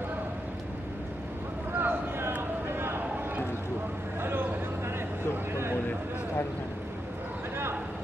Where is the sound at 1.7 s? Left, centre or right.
Right.